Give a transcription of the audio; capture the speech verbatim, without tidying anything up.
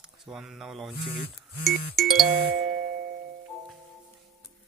So I'm now launching it.